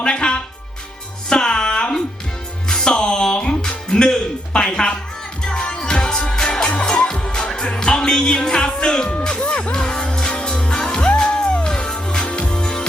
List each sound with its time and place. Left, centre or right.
0.0 s music: left
9.4 s music: left
11.6 s music: centre
12.2 s music: left